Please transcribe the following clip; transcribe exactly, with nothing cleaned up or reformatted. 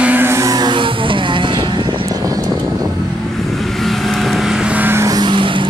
(no speech)